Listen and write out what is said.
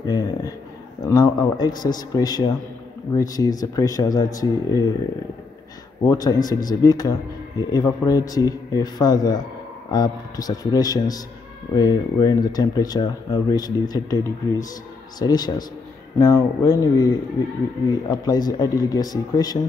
Now our excess pressure, which is the pressure that water inside the beaker evaporates further up to saturations when the temperature reached 30 degrees Celsius. Now when we apply the ideal gas equation.